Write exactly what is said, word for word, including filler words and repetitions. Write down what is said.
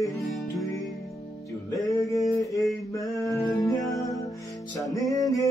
တွေ ကျလဲခဲ့အိမ်မက်များချနေ။